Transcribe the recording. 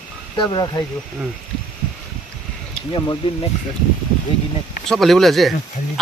Ta para khai dibo. Enia moi bi mix ase, ready made. Sob halibole ase?